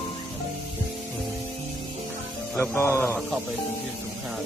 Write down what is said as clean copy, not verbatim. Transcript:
แล้วก็ เข้าไปสุ่มสี่สุ่มห้า